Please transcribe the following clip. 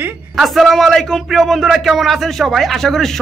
আসসালামু আলাইকুম প্রিয় বন্ধুরা, কেমন আছেন সবাই? আশা করি।